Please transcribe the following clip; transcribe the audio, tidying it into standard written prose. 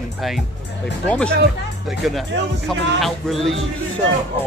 In pain. They promised me they're going to come and help relieve some.